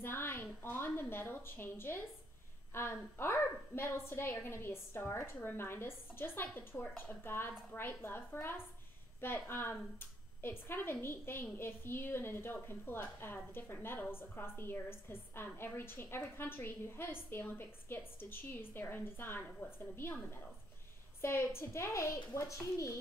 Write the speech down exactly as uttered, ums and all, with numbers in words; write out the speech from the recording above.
Design on the medal changes. Um, our medals today are gonna be a star to remind us, just like the torch of God's bright love for us. But, um, it's kind of a neat thing if you and an adult can pull up, uh, the different medals across the years, 'cause, um, every cha- every country who hosts the Olympics gets to choose their own design of what's gonna be on the medals. So today, what you need